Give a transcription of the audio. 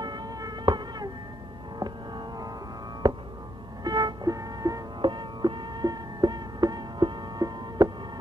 (no speech)